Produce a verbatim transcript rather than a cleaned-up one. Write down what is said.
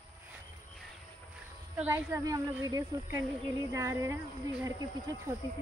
तो गाइस अभी हम लोग वीडियो शूट करने के लिए जा रहे हैं अपने घर के पीछे छोटी सी।